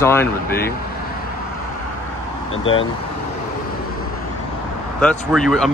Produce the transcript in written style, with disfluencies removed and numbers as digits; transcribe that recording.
Sign would be. And then that's where you would, I'm